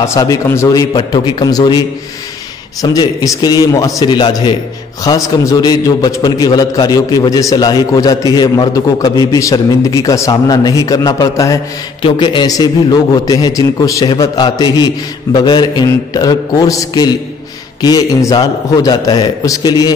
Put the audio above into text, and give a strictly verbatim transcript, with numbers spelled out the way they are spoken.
असाबी कमज़ोरी, पट्टों की कमज़ोरी, समझे, इसके लिए मुअस्सिर इलाज है। ख़ास कमज़ोरी जो बचपन की गलत कारियों की वजह से लाहिक हो जाती है। मर्द को कभी भी शर्मिंदगी का सामना नहीं करना पड़ता है, क्योंकि ऐसे भी लोग होते हैं जिनको शहवत आते ही बग़ैर इंटरकोर्स के किए इंजाल हो जाता है। उसके लिए।